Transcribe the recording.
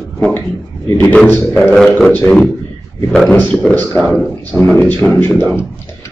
Okay, ఈ details ఎవరెవరికి వచ్చాయి ఈ పద్మశ్రీ పురస్కారం సంబంధించి మనం చూద్దాం.